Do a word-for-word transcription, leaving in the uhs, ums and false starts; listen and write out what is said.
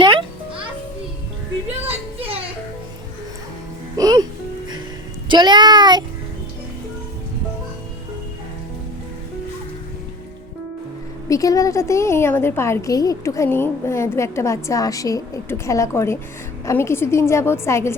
না? চলে আয়। বিকেলবেলাটাতে এই আমাদের পার্কেই একটুখানি দু একটা বাচ্চা আসে, একটু খেলা করে। আমি কিছুদিন যাবৎ সাইকেল।